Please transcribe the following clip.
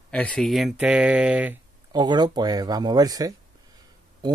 El siguiente ogro pues va a moverse.